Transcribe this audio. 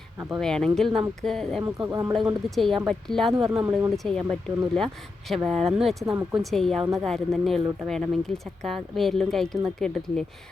അപ്പോൾ വേണമെങ്കിൽ നമുക്ക് നമ്മളെ കൊണ്ടിത് ചെയ്യാൻ പറ്റില്ല എന്ന് പറഞ്ഞാൽ നമ്മളെ കൊണ്ട് ചെയ്യാൻ പറ്റുമൊന്നുമില്ല. പക്ഷെ വേണമെന്ന് വെച്ചാൽ നമുക്കും ചെയ്യാവുന്ന കാര്യം തന്നെയുള്ളൂ കേട്ടോ. വേണമെങ്കിൽ ചക്ക വേരിലും കഴിക്കുന്നൊക്കെ ഇട്ടിട്ടില്ലേ.